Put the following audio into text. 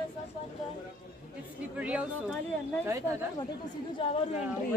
It's slippery also. ખાલી એમના है त। તો સીધું જવાનું.